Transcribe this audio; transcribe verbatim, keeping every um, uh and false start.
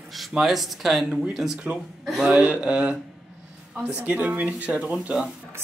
Schmeißt kein Weed ins Klo, weil äh, das geht irgendwie nicht gescheit runter.